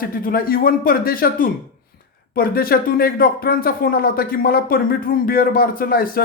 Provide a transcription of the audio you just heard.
सिटीतून आहे. इवन परदेशातून एक डॉक्टरांचा फोन आला होता की मला permit room beer बारचं licence.